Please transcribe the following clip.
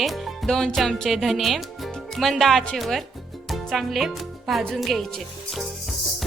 2 चमचे धने मंद आचेवर चांगले भाजून घ्यायचे.